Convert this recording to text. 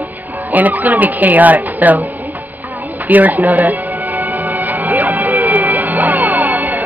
And it's going to be chaotic, so viewers notice.